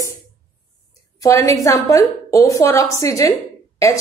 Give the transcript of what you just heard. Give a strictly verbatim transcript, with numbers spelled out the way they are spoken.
For an example, O for oxygen, H.